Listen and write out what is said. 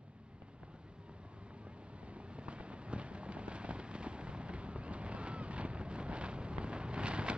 (no speech)